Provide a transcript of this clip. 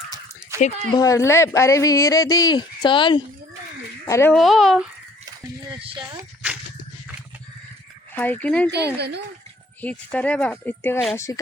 हे भरलंय. अरे विहीर आहे ती, चल. अरे हो, हाय की नाही काय? हीच तर आहे बाप, इथे काय अशी.